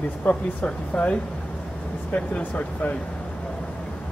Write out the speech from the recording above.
It's properly certified, inspected and certified.